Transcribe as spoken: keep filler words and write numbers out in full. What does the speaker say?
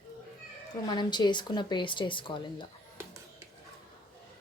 ఇప్పుడు మనం చేసుకున్న పేస్ట్ వేసుకోవాలి ఇందులో.